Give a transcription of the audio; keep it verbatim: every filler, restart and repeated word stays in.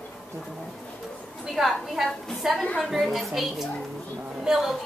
We got, we have seven hundred and eight milliliters.